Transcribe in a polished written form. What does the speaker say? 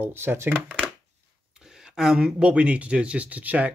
Setting. And what we need to do is just to check.